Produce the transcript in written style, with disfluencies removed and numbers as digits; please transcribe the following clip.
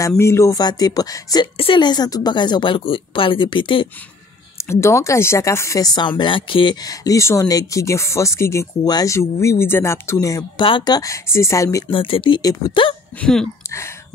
Milova te pran. Se lè sa tout bagay sa yo pral repete. Donk, Jacques ap fè sanblan ke li son nèg ki gen fòs, ki gen kouraj. Wi, Widiana ap tounen back, se sa l met nan tèt li. E poutan.